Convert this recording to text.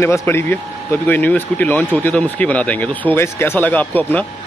पास पड़ी हुई है, तो अभी कोई new scooty launch होती है तो हम उसकी बना देंगे। तो सो गाइस कैसा लगा आपको अपना